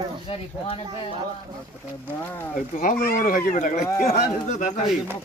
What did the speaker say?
तू हाँ, मोड़ो खाई बेटा।